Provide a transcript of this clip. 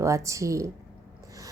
আছি।